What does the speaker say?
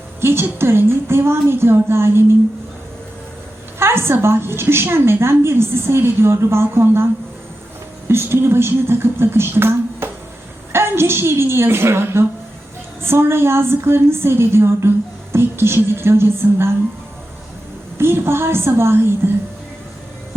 Geçit töreni devam ediyordu alemin. Her sabah hiç üşenmeden birisi seyrediyordu balkondan. Üstünü başını takıp takıştıran. Önce şiirini yazıyordu. Sonra yazdıklarını seyrediyordu tek kişilik locasından. Bir bahar sabahıydı.